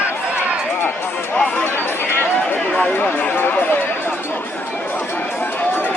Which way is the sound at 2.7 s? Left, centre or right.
Left.